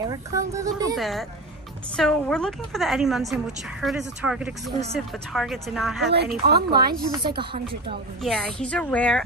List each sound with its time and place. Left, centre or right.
0.0 s speech: centre
0.9 s a woman's voice: centre
6.1 s speech: right
7.1 s speech: centre
8.2 s a woman's voice: centre